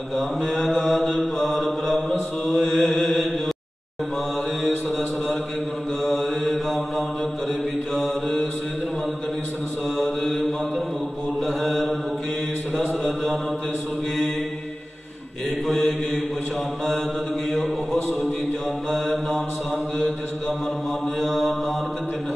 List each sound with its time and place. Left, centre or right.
0.1 s mantra: centre
4.6 s mantra: centre
9.9 s mantra: centre
13.0 s mantra: centre
15.6 s mantra: centre
18.9 s mantra: centre
21.2 s mantra: centre